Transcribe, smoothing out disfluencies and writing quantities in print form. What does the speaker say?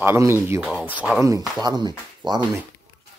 Follow me, you all. Follow me, follow me, follow me.